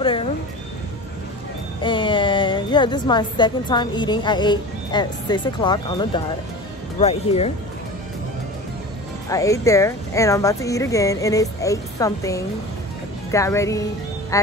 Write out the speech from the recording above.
There. And yeah, this is my second time eating. I ate at 6 o'clock on the dot, right here. I ate there, and I'm about to eat again, and it's 8 something. Got ready.